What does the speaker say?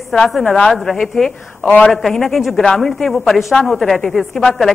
तरह से नाराज रहे थे और कहीं ना कहीं जो ग्रामीण थे वो परेशान होते रहते थे। इसके बाद।